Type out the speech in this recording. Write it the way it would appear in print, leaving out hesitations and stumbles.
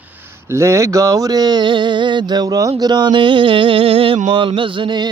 Lê gawirê dewran giranê mal mezinê.